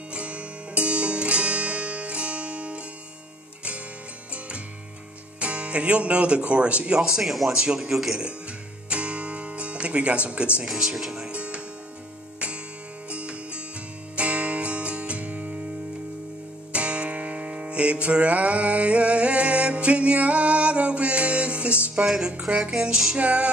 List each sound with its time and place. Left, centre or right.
0.1 s music: right
5.4 s speech: right
7.0 s speech: centre
8.8 s music: right
10.7 s speech: centre
11.2 s music: right
13.1 s music: right
16.7 s music: right
21.9 s speech: centre
23.1 s music: right